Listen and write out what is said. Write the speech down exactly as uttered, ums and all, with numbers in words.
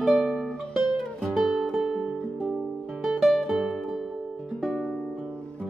(no speech)